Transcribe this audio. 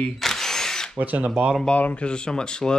What's in the bottom because there's so much sludge.